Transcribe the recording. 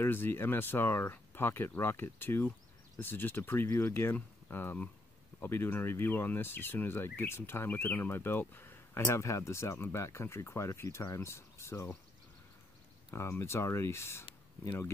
There's the MSR PocketRocket 2. This is just a preview again. I'll be doing a review on this as soon as I get some time with it under my belt. I have had this out in the backcountry quite a few times, so it's already, you know,